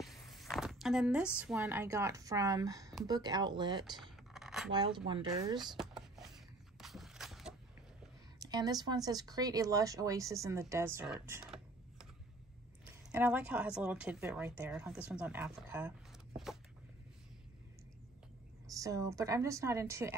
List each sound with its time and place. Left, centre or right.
0.0 s a woman's voice: centre
3.9 s a sound: centre
4.7 s a woman's voice: centre
5.7 s a sound: centre
8.4 s speech: centre
13.1 s a woman's voice: centre
18.7 s a woman's voice: centre